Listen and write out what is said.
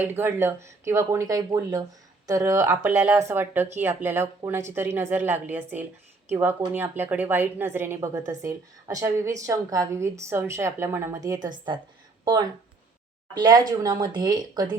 घडलं किंवा कोणी काही बोललं तर आपल्याला असं वाटतं की आपल्याला कोणाची तरी नजर लागली असेल किंवा कोणी आपल्याकडे वाईट नजरेने बघत असेल. अशा विविध शंका, विविध संशय आपल्या मनामध्ये येत असतात. पण आपल्या जीवनामध्ये कधी.